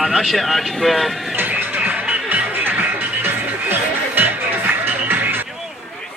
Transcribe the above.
A naše Ačko.